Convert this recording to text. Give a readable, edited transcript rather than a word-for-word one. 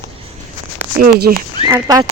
এই যে আর।